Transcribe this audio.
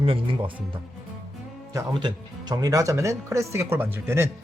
분명 있는 것 같습니다. 자, 아무튼 정리를 하자면은 crested gecko를 만질 때는